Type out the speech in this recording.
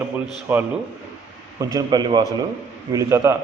Bulls వాళ్ళు కుంచనపల్లి వాసులు. వీళ్ళ జత.